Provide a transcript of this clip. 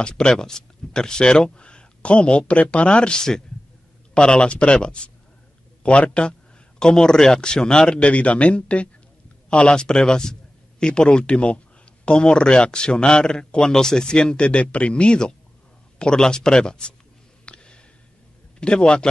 Las pruebas. Tercero, cómo prepararse para las pruebas. Cuarta, cómo reaccionar debidamente a las pruebas. Y por último, cómo reaccionar cuando se siente deprimido por las pruebas. Debo aclarar.